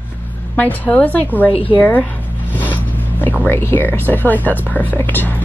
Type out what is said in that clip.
My toe is like right here, like right here. So I feel like that's perfect.